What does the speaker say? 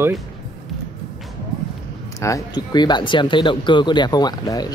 Đấy, quý bạn xem thấy động cơ có đẹp không ạ? Đấy.